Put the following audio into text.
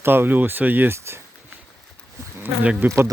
Ставлю, ось є якби.